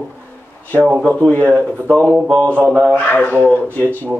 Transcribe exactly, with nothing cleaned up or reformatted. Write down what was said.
się gotuje w domu, bo żona albo dzieci mówią,